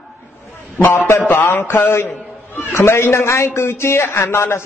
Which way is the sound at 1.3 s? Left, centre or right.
Left.